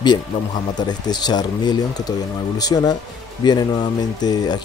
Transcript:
Bien, vamos a matar a este Charmeleon que todavía no evoluciona. Viene nuevamente aquí.